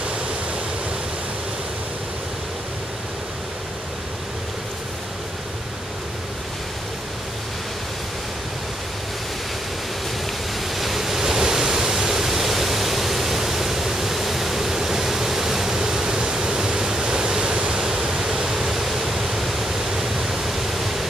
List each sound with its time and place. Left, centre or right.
10.7 s pink noise: centre